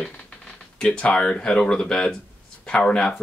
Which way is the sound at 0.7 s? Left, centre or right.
Centre.